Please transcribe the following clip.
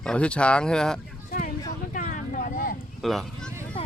อ๋อชื่อช้างใช่ไหมฮะ ใช่มันซ้อมต้องการ เหรอ